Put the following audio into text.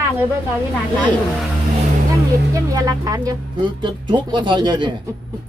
างเลยเบิ่งเอาอยู่หน้าศาล ยังเหลือหลักฐานอยู่ ถืกจนจุกว่าไทยเดี๋ยวนี้